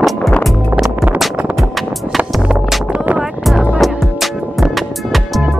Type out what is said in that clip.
Terus itu ada apa ya?